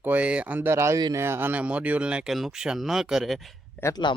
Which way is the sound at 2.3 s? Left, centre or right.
Centre.